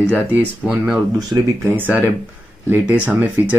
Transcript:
जाती है इस फोन में और दूसरे भी कई सारे लेटेस्ट हमें फीचर।